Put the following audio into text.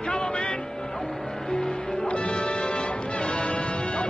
Cover me!